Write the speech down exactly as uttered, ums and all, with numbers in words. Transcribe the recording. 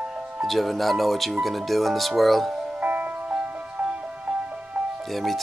Did you ever not know what you were gonna do in this world? Yeah, me too.